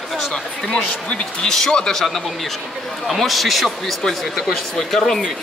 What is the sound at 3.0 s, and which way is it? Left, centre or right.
Speech, centre.